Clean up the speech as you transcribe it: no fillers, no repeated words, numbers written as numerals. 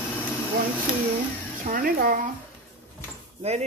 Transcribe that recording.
I'm going to turn it off. Let it.